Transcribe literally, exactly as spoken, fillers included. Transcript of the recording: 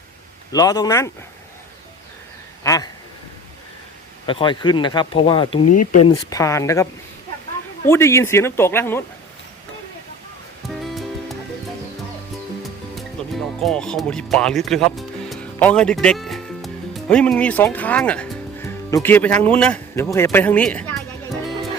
รอตรงนั้น อ่ะ ค่อยๆขึ้นนะครับ เพราะว่าตรงนี้เป็นสะพานนะครับ อู้ได้ยินเสียงน้ำตกแล้วทางนู้น ตอนนี้เราก็เข้ามาที่ป่าลึกเลยครับ เอาไงเด็กๆ เฮ้ยมันมีสองทางอ่ะ หนูเกียร์ไปทางนู้นนะ เดี๋ยวพวกแกไปทางนี้ อย่าอย่าอย่าอย่า